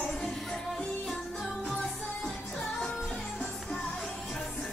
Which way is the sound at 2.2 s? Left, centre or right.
Centre.